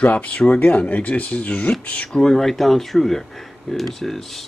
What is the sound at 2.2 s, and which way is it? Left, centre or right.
Speech, centre.